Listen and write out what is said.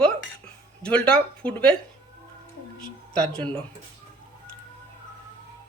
ঝোলটা ফুটবে তার জন্য।